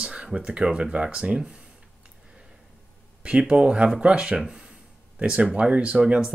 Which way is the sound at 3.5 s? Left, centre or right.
Centre.